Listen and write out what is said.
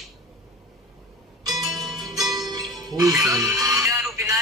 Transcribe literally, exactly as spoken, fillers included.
Who is he?